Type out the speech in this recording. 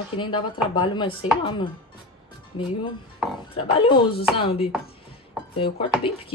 Que nem dava trabalho, mas sei lá, mano. Meio trabalhoso, sabe? Então eu corto bem pequenininho.